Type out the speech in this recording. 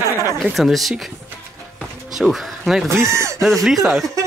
Kijk dan, dit is ziek. Zo, net een vliegtuig.